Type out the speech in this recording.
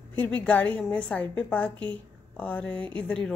फिर भी गाड़ी हमने साइड पे पार्क की और इधर ही।